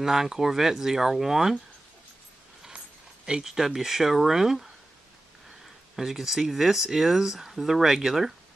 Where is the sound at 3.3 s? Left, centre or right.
Centre.